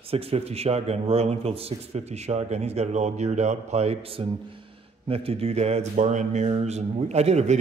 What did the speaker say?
650 shotgun, Royal Enfield 650 shotgun. He's got it all geared out, pipes and nifty doodads, bar end mirrors. And I did a video.